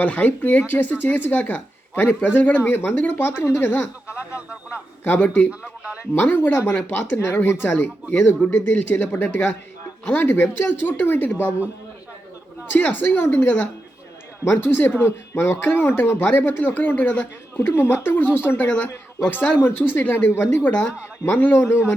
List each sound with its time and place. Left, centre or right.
0.0 s speech: left
5.5 s speech: centre
6.1 s speech: left
12.7 s speech: left